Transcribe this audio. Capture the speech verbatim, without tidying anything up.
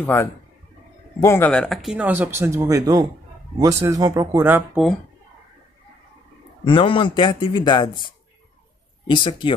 Bom, galera, aqui nas opções de desenvolvedor, vocês vão procurar por não manter atividades. Isso aqui, ó.